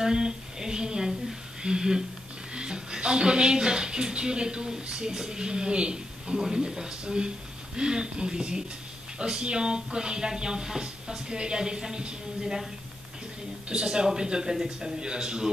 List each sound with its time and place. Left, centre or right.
0.0 s speech: centre
13.7 s speech: right